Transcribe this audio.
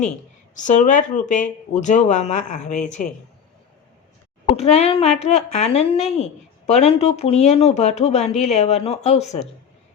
શરૂઆત રૂપે ઉજવવામાં આવે છે. ઉત્તરાયણ માત્ર આનંદ નહીં, પરંતુ પુણ્યનું ભાથું બાંધી લેવાનો અવસર.